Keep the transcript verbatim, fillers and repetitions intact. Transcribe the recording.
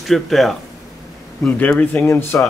Stripped out, moved everything inside.